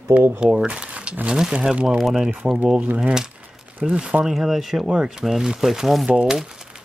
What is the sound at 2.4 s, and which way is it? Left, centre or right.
Speech, centre.